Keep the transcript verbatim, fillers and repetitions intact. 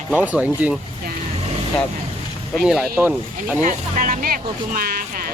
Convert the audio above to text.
น้องสวยจริง จ้า ๆ ครับ ก็มีหลายต้น อันนี้ ตาละแม่โกสุมาค่ะ